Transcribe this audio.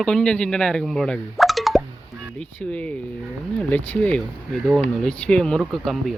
கொஞ்சம் சின்னதாக இருக்கும் போல. லெச்சுவே என்ன லெச்சுவேயோ ஏதோ ஒன்று, லெச்சுவே முறுக்கு கம்பிகள்.